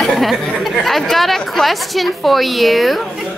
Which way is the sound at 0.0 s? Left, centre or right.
Centre.